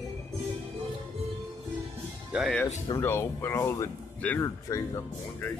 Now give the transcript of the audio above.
Guy asked him to open all the dinner trays up. One guy